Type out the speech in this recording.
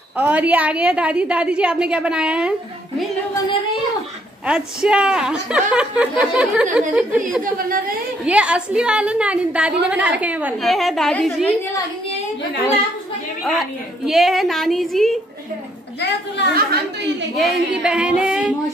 और ये आ गए है दादी। दादी जी आपने क्या बनाया है? मैं बना रही हूँ। अच्छा, ये असली वाला नानी दादी ने बना रखे हैं। ये है दादी जी और ये है नानी जी, ये इनकी बहन है।